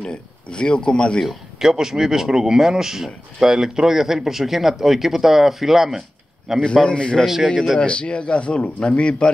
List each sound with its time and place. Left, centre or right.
0.0 s a man's voice: left
1.2 s speech: centre
6.6 s a man's voice: left